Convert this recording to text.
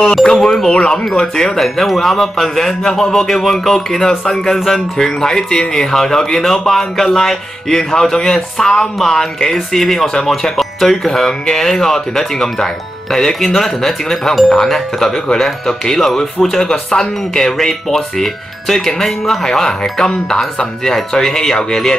根本冇諗過自己突然間會啱啱瞓醒，一開 Pokemon Go 見到新更新團體戰，然後就見到班吉拉，然後仲要係3萬幾 CP，我上網 check 過最強嘅呢個團體戰咁滯。嗱，你見到咧團體戰嗰啲粉紅蛋咧，就代表佢咧就幾耐會孵出一個新嘅 Raid Boss。最勁咧應該係可能係金蛋，甚至係最稀有嘅呢一。